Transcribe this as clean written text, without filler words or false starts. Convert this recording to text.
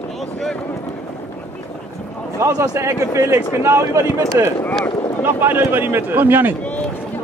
Raus aus der Ecke, Felix, genau über die Mitte. Noch weiter über die Mitte. Komm, Jannik.